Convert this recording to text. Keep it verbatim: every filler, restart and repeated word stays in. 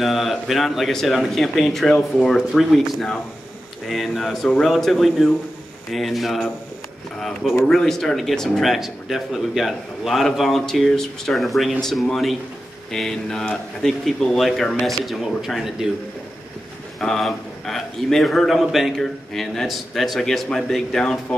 Uh, been on, like I said, on the campaign trail for three weeks now, and uh, so relatively new, and uh, uh, but we're really starting to get some traction. We're definitely, we've got a lot of volunteers. We're starting to bring in some money, and uh, I think people like our message and what we're trying to do. Um, uh, you may have heard I'm a banker, and that's, that's I guess, my big downfall.